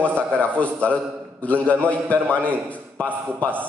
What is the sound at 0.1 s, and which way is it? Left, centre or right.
A man's voice, left.